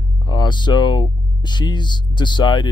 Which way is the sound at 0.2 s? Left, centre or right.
Centre.